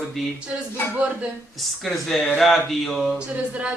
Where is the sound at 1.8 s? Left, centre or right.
Centre.